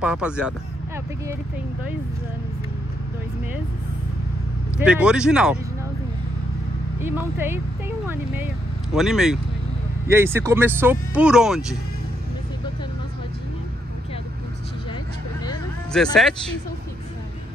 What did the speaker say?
Pra rapaziada. É, eu peguei ele tem 2 anos e 2 meses. Pegou original? Originalzinho. E montei tem 1 ano e meio. 1 ano e meio. 1 ano e meio. E aí, você começou por onde? Comecei botando umas rodinhas, que é do Punto T-Jet primeiro. 17? Suspensão fixa.